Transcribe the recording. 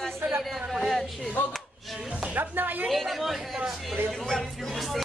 Rap na ngayon.